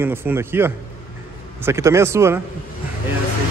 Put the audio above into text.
No fundo aqui, ó. Essa aqui também é sua, né? É, essa.